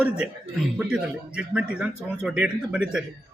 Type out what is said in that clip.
ಓದಿದ್ದೆ, ಕೊಟ್ಟಿದ್ರಲ್ಲಿ judgment is on so so date ಅಂತ ಬರೀತಾರೆ.